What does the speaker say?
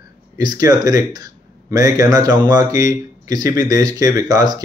इसके अतिरिक्त मैं ये कहना चाहूँगा कि किसी भी देश के विकास।